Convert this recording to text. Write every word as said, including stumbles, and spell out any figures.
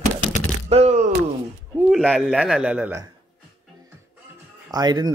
Boom! Ooh la la la la la la. I didn't.